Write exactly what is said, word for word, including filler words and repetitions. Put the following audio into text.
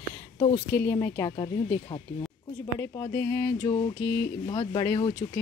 तो उसके लिए मैं क्या कर रही हूँ दिखाती हूँ। कुछ बड़े पौधे हैं जो कि बहुत बड़े हो चुके।